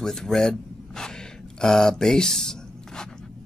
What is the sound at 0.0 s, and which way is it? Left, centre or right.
Speech, centre.